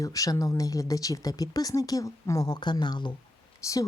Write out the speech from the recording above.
Шановних глядачів та підписників мого каналу.